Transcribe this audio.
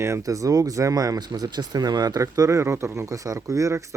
МТЗУК. Займаємось ми запчастинами на трактори, роторну косарку Віракс.